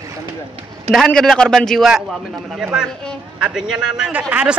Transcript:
Mudahan kada ada korban jiwa. Amin, amin, amin. Adanya Nana. Harus.